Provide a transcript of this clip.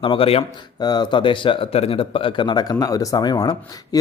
നമുക്കറിയാം, തദ്ദേശ തെരഞ്ഞെടുപ്പ് ഒക്കെ നടക്കുന്ന ഒരു സമയമാണ്. ഈ